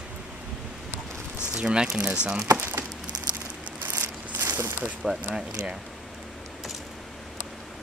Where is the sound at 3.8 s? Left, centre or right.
Right.